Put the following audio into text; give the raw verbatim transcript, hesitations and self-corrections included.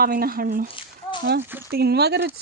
ಮಾವಿನ ಹಣ್ಣು. ಹಾಂ, ತಿನ್ನುವಾಗ ರುಚಿ.